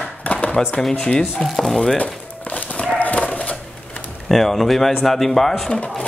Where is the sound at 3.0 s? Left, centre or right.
Left.